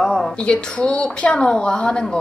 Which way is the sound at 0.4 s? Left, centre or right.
Left.